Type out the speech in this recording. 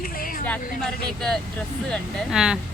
രാജ്ഞിമാരുടെയൊക്കെ dress കണ്ട്.